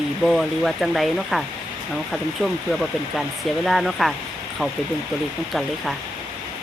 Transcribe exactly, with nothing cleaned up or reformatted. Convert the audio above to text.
บ่หรือว่าจังใดเนาะค่ะเอาค่ะท่านผู้ชมเพื่อบ่เป็นการเสียเวลาเนาะค่ะ เข้าไปเบิ่งตัวเลขนำกันเลยค่ะ